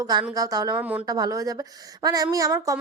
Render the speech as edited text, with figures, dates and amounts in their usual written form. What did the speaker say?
গান গাও, তাহলে আমার মনটা ভালো হয়ে যাবে। মানে আমি আমার।